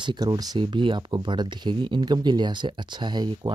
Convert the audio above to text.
करोड़ से भी आपको बढ़त दिखेगी। इनकम के लिहाज से अच्छा है ये।